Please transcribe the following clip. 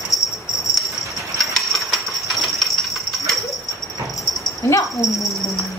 No.